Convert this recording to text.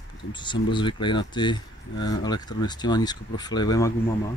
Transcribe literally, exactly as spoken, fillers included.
Potom, co jsem byl zvyklý na ty elektrony s těma nízkoprofilovými gumama.